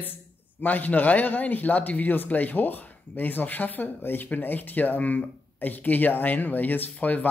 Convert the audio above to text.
Jetzt mache ich eine Reihe rein, ich lade die Videos gleich hoch, wenn ich es noch schaffe, weil ich bin echt hier am, ich gehe hier ein, weil hier ist voll warm.